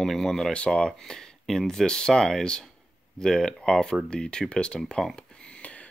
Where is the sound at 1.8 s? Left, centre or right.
Centre.